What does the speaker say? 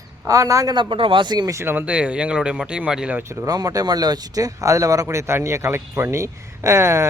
நாங்கள் என்ன பண்ணுறோம், வாஷிங் மிஷினை வந்து எங்களுடைய மொட்டை மாடியில் வச்சுருக்கிறோம். மொட்டை மாடியில் வச்சுட்டு அதில் வரக்கூடிய தண்ணியை கலெக்ட் பண்ணி.